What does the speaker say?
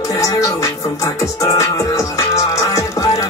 Heroin from Pakistan. I buy.